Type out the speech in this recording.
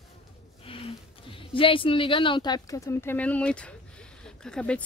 Gente, não liga não, tá? Porque eu tô me tremendo muito. Eu acabei de